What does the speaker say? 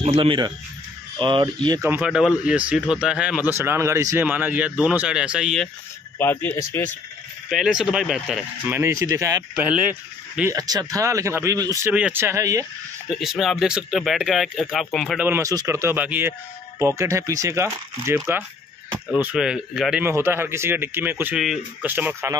मतलब मिरर। और ये कंफर्टेबल ये सीट होता है, मतलब सेडान गाड़ी इसलिए माना गया है, दोनों साइड ऐसा ही है। बाकी स्पेस पहले से तो भाई बेहतर है, मैंने इसी देखा है, पहले भी अच्छा था लेकिन अभी भी उससे भी अच्छा है ये। तो इसमें आप देख सकते हो बैठ कर एक आप कंफर्टेबल महसूस करते हो। बाकी ये पॉकेट है पीछे का जेब का, उसमें गाड़ी में होता है हर किसी के डिक्की में कुछ भी कस्टमर खाना।